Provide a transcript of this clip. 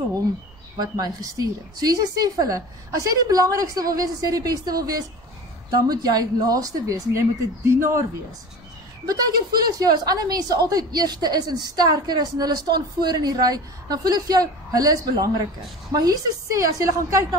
Hom wat my gestuur het. So Jesus sê vir hulle, as jy die belangrikste wil wees, as jy die beste wil wees, dan moet jy laaste wees en jy moet 'n dienaar wees. Partykeer voel dit vir jou as ander mense altyd eerste is en sterker is en hulle staan voor in die ry, dan voel dit vir jou hulle is belangriker. Maar Jesus sê, as jy gaan kyk na